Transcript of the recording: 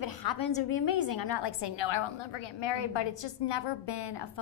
If it happens, it would be amazing. I'm not like saying, no, I will never get married, but it's just never been a